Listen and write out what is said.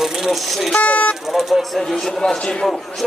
Minus 3,4, tylko odsędził 17,5.